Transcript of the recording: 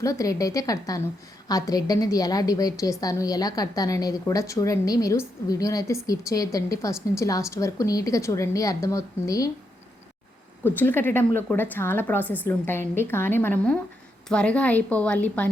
Thread అయితే కడతాను. ఆ థ్రెడ్ అనేది ఎలా డివైడ్ చేస్తాను, ఎలా కడతాను అనేది కూడా చూడండి. మీరు వీడియోని అయితే స్కిప్ చేయొద్దండి, ఫస్ట్ నుంచి లాస్ట్ వరకు నీట్గా చూడండి, అర్థమవుతుంది. కుచ్చులు కట్టడంలో కూడా చాలా ప్రాసెస్లు ఉంటాయండి. కానీ మనము త్వరగా అయిపోవాలి పని.